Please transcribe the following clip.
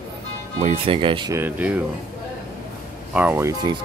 What do you think I should do? Or what do you think is